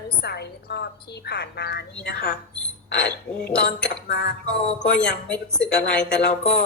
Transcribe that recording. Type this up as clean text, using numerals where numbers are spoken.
นุสัยรอบที่ผ่านมานี่นะคะ ตอนกลับมาก็ยังไม่รู้สึกอะไรแต่เราก็